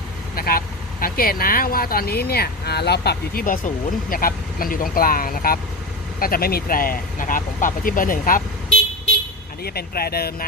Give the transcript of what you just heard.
นะครับ สังเกตนะว่าตอนนี้เนี่ยเราปรับอยู่ที่เบอร์0นะครับ มันอยู่ตรงกลางนะครับ ก็จะไม่มีแตรนะครับ ผมปรับไปที่เบอร์1ครับ อันนี้จะเป็นแตรเดิมนะ